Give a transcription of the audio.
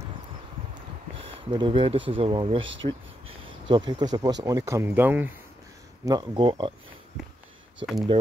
By the way, this is a one-way street, so people are supposed to only come down, not go up. So in the